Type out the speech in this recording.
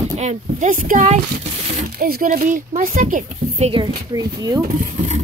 And this guy is going to be my second figure review.